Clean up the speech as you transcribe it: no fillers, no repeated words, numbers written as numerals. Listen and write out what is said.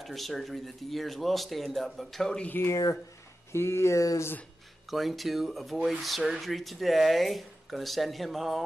After surgery that the ears will stand up. But Cody here, he is going to avoid surgery today. Going to send him home.